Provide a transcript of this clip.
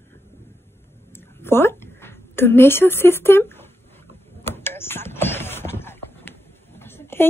What? Donation system?